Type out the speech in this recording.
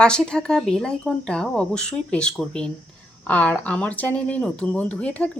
পাশে থাকা বেল আইকনটা অবশ্যই প্রেস করবেন। আর আমার চ্যানেলে নতুন বন্ধু হয়ে থাকলে।